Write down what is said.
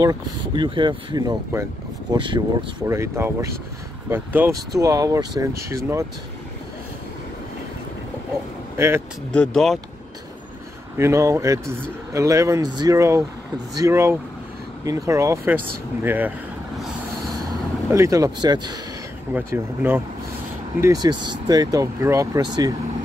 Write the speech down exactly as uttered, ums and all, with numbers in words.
Work you have, you know, well, of course she works for eight hours, but those two hours and she's not at the dot, you know, at eleven zero zero in her office. Yeah, a little upset, but you know, this is state of bureaucracy.